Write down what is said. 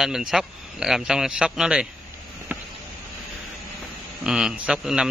Mình xóc, làm xong xóc nó đi. Xóc 5.